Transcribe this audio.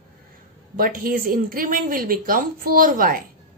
But his increment will become 4y.